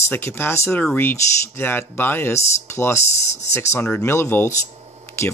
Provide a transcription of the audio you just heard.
The capacitor reached that bias plus 600 millivolts, give